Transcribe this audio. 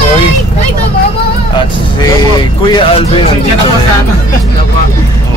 Boy. At si Kuya Alvin nandito rin.